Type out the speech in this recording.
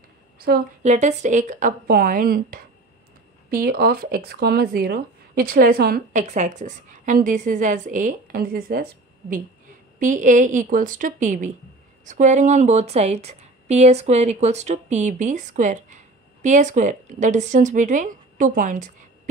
So let us take a point P of x comma 0 which lies on x-axis, and this is as A and this is as B. PA equals to PB. Squaring on both sides, PA square equals to PB square. PA square, the distance between 2 points.